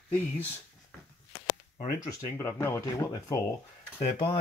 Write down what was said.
These are interesting, but I've no idea what they're for. They're by